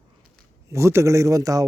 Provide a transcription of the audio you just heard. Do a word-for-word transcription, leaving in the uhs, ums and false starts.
ಭೂತಗಳಿರುವಂತಹ.